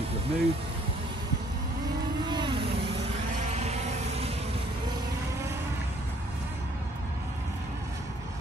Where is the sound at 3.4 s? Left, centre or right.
Right.